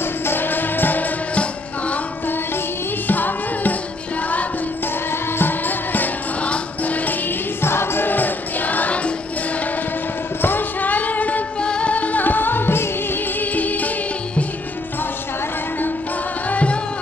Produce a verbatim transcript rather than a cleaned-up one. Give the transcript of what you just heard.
काम करी सब त्याग कै, काम करी सब त्याग कै। हਉ ਸ਼ਰਨ ਪਰੋਗੀ, ਹਉ ਸ਼ਰਨ।